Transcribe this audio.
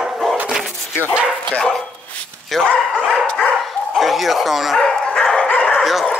Heel, back. Heel. Good heel, Kona. Heel.